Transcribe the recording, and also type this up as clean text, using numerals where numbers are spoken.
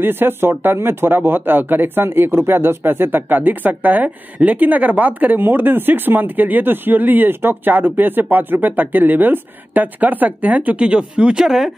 है। Short term में थोड़ा बहुत करेक्शन 1 रुपया 10 पैसे तक का दिख सकता है, लेकिन अगर बात करें more than 6 month के लिए तो श्योरली ये स्टॉक 4 रुपये से 5 रुपये तक के लेवल्स टच कर सकते हैं, क्योंकि जो फ्यूचर है।